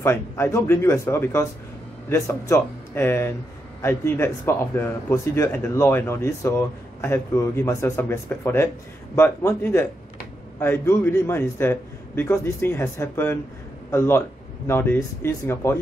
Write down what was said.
Fine. I don't blame you as well, because that's your job, and I think that's part of the procedure and the law and all this, so I have to give myself some respect for that. But one thing that I do really mind is that because this thing has happened a lot nowadays in Singapore.